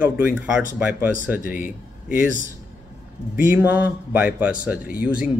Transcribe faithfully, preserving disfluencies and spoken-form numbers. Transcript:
Of doing heart's bypass surgery is BIMA bypass surgery, using.